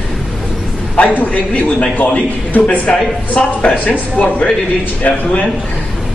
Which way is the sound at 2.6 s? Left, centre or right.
Left.